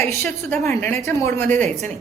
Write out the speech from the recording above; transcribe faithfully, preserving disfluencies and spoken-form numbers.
आयुष्यात सुद्धा भांडणाच्या मोडमध्ये जायचं नाही.